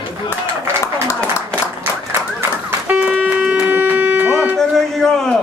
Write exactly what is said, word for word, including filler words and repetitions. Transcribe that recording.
Koos Riigikogu!